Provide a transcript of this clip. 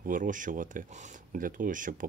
вирощувати для того, щоб